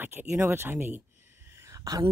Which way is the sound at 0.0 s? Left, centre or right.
Right.